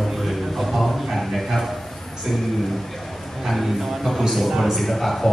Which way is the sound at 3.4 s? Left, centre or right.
Centre.